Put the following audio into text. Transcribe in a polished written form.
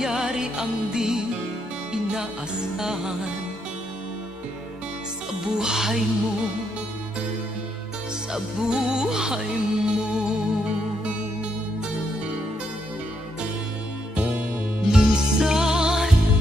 Mangyari ang di inaasahan sa buhay mo, sa buhay mo. Minsan.